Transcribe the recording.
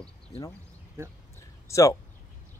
You know? Yeah. So.